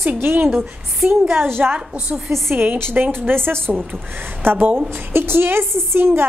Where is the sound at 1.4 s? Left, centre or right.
Right.